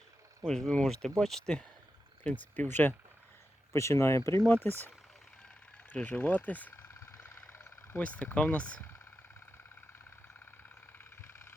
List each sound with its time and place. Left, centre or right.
0.4 s speech: centre
2.2 s speech: left
3.7 s speech: left
4.6 s speech: left
5.9 s speech: left
7.9 s speech: left